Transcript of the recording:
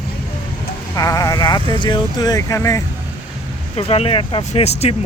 আর রাতে যেহেতু এখানে টোটালি একটা ফেস্টিভ।